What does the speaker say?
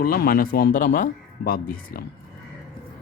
করলাম? -1 দ্বারা আমরা বাদ দিয়েছিলাম।